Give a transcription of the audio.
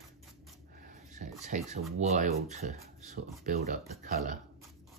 So it takes a while to sort of build up the colour.